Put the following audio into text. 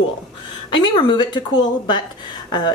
I may remove it to cool, but